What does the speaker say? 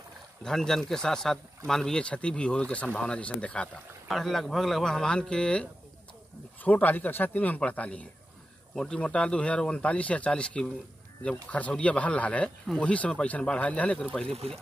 धन जन के साथ साथ मानवीय क्षति भी होवे के संभावना जैसे दिखाता। बाढ़ लगभग लगभग हमान के छोट वाली कक्षा 3 में हम पढ़ता ली हैं। मोटी मोटा 2039 या 40 की जब खरसौलिया बाहर रहा है वही समय पैसा बाढ़ आयल है। पहले फिर।